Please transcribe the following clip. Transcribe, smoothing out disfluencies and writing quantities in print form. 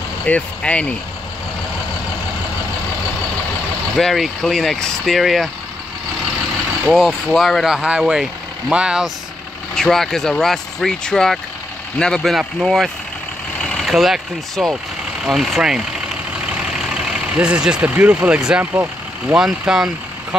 if any. Very clean exterior. All Florida highway miles. Truck is a rust-free truck. Never been up north. Collecting salt on frame. This is just a beautiful example. 1-ton.